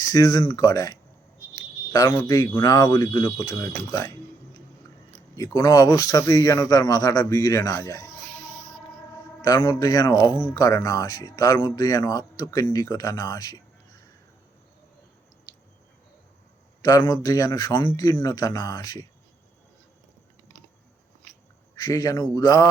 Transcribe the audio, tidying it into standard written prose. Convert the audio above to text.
Season করায়, তার মধ্যে এই গুণাবলীগুলো প্রথমে ঢুকায়, যে কোনো অবস্থাতেই যেন তার মাথাটা বিগড়ে না যায়, তার মধ্যে যেন অহংকার না আসে, তার মধ্যে যেন আত্মকেন্দ্রিকতা না আসে, তার মধ্যে যেন সংকীর্ণতা না আসে, সে যেন উদার।